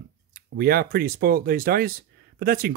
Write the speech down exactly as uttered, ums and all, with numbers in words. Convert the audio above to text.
We are pretty spoilt these days, but that's in